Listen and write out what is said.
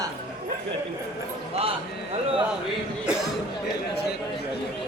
12, 20, 30.